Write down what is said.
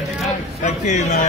Thank you, mate.